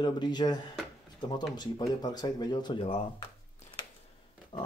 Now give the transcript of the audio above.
Dobrý, že v tomto případě Parkside věděl, co dělá.